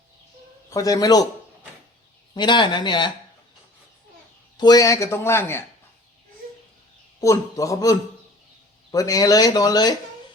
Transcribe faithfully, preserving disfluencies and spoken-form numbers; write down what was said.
เข้าใจไหมลูก ไม่ได้นะเนี่ย ถ้วยไอ้กับตรงล่างเนี่ย ปุ่นตัวเขาปุ่น เปิดแอร์เลยนอนเลย